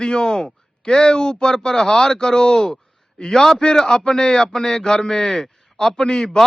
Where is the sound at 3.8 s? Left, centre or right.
Left.